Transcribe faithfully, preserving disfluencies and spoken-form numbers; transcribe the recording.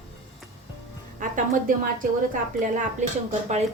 आता मध्यम आचेवरच आपल्याला आपले शंकरपाळे.